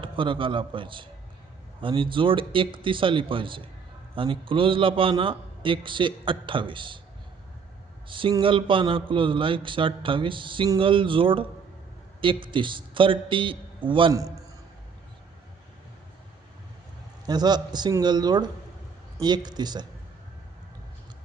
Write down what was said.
फरक आला पाहिजे आणि जोड 31 आली पाहिजे. आणि क्लोजला पाहना 128, सिंगल पाना क्लोजला 128, सिंगल जोड 31, 31. याचा सिंगल जोड 31 आहे.